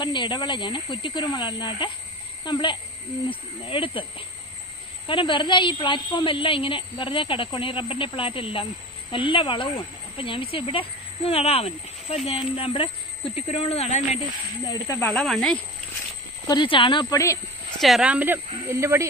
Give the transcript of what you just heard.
ഇടവേള ഞാൻ കുറ്റിക്കുരുമുളകായിട്ട് നമ്മളെ എടുത്തത്. കാരണം വെറുതെ ഈ പ്ലാറ്റ്ഫോം എല്ലാം ഇങ്ങനെ വെറുതെ കിടക്കണം. ഈ റബ്ബറിന്റെ പ്ലാറ്റെല്ലാം നല്ല വളവുമുണ്ട്. അപ്പം ഞാൻ വിചാരിച്ചു ഇവിടെ ഒന്ന് നടാമെന്ന്. അപ്പം ഞാൻ നമ്മുടെ കുറ്റിക്കുരുമുളക് നടാൻ വേണ്ടി എടുത്ത വളമാണ് കുറച്ച് ചാണകപ്പൊടി, ചെറാമ്പിലും എല്ലുപൊടി.